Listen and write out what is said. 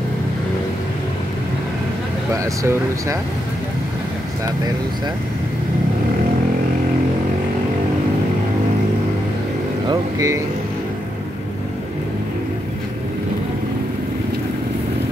Bakso rusa, sate rusa. Oke.